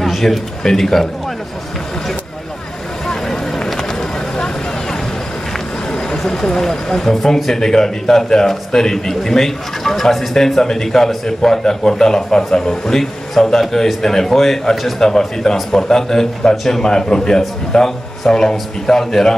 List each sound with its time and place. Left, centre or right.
0.0 s a sound: centre
0.7 s a man's voice: centre
5.9 s a man's voice: centre